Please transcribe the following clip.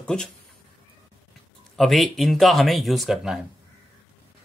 कुछ। अभी इनका हमें यूज करना है।